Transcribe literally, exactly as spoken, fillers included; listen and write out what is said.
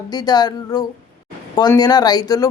లబ్ధిదారులు పొందిన రైతులు.